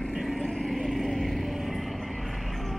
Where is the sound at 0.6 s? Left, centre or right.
Centre.